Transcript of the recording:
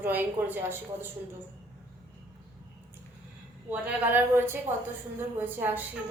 Drawing করেছে আরশি, কত সুন্দর ওয়াটার কালার করেছে, কত সুন্দর হয়েছে আরশি।